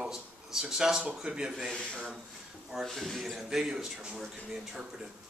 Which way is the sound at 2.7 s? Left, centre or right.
Centre.